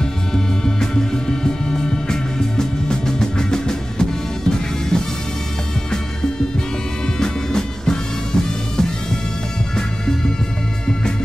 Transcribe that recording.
(no speech)